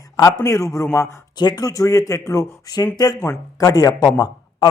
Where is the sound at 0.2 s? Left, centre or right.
Left.